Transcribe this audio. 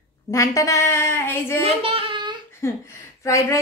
ঢানটানা, এই যে fried rice.